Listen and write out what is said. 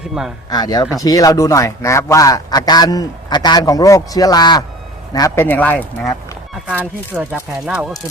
ขึ้นมา เดี๋ยวไปชี้ให้เราดูหน่อยนะครับว่าอาการของโรคเชื้อรา นะครับเป็นอย่างไรนะครับ อาการที่เกิดจากแผลเน่าก็คือ